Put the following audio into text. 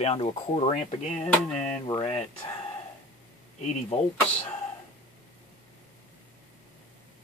Down to a quarter amp again, and we're at 80 volts.